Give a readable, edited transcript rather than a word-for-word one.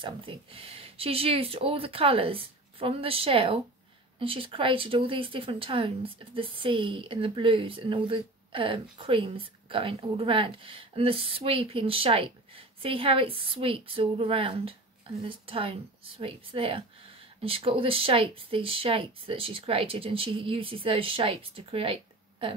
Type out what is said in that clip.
Something. She's used all the colours from the shell and she's created all these different tones of the sea and the blues and all the creams going all around, and the sweeping shape. See how it sweeps all around and the tone sweeps there. And she's got all the shapes, these shapes that she's created, and she uses those shapes to create.